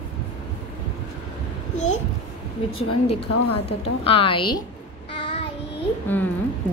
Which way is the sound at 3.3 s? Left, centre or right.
Left.